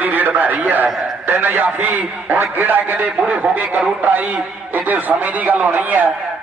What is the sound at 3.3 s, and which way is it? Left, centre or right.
A man's voice, right.